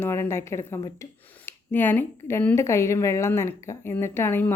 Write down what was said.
ഉണ്ടാക്കിയെടുക്കാൻ പറ്റും. ഞാൻ രണ്ട് കയ്യിലും വെള്ളം നനക്കുക, എന്നിട്ടാണ് ഈ.